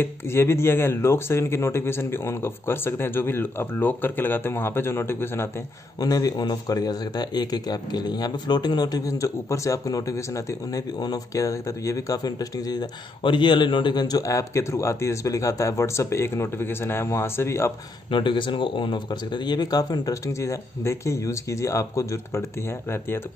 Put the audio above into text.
एक ये भी दिया गया है लॉक स्क्रीन की नोटिफिकेशन भी ऑन ऑफ कर सकते हैं। जो भी आप लॉक करके लगाते हैं वहाँ पे जो नोटिफिकेशन आते हैं उन्हें भी ऑन ऑफ कर दिया जा सकता है एक एक ऐप के लिए। यहाँ पे फ्लोटिंग नोटिफिकेशन जो ऊपर से आपको नोटिफिकेशन आती है उन्हें भी ऑन ऑफ किया जा सकता है। तो ये भी काफ़ी इंटरेस्टिंग चीज़ है। और ये वाली नोटिफिकेशन जो ऐप के थ्रू आती है जिस पर लिखा आता है व्हाट्सएप पे एक नोटिफिकेशन आया, वहाँ से भी आप नोटिफिकेशन को ऑन ऑफ कर सकते हैं। तो ये भी काफ़ी इंटरेस्टिंग चीज़ है, देखिए यूज़ कीजिए, आपको जरूरत पड़ती है रहती है तो।